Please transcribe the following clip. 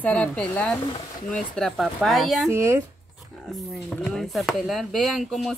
Para pelar nuestra papaya. Así es. Bueno, vamos a pelar. Vean cómo